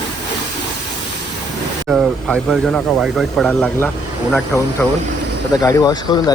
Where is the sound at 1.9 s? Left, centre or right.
Centre.